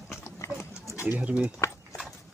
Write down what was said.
इधर भी।